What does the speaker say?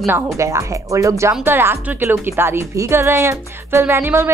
हो गया है और लोग जमकर एक्टर के लुक की तारीफ भी कर रहे हैं। फिल्म एनिमल में।